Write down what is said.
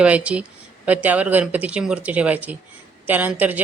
ठेवायची व त्यावर गणपतीची मूर्ती ठेवायची. त्यानंतर.